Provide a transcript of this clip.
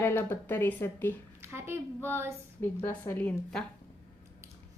ಯಾರೆಲ್ಲ ಬರ್ತಾರೆ ಈ ಸತಿ? Happy boss. Big boss ಅಲ್ಲಿ ಅಂತ.